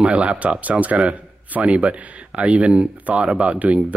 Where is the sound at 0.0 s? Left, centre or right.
Right.